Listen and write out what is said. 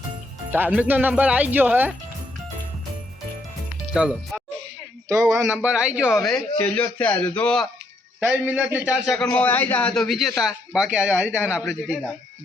ધાર્મિકનો number આવી ગયો હે. ચલો, તો આ નંબર આવી ગયો, હવે છેલ્લો જ છે આજે. તો 3 મિનિટ ને 4 સેકન્ડમાં આવી જાય તો વિજેતા, બાકી આજે હારી જાય ને આપણે જીતી જાય.